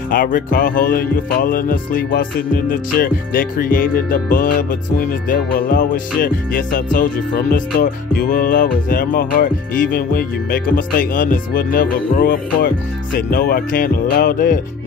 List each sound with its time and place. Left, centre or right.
0.1 s music: left